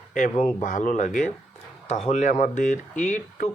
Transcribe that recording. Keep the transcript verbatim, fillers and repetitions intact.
এবং ভালো লাগে, তাহলে আমাদের ইউটিউব।